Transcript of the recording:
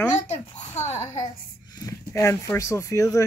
Not the paws. And for Sophia, the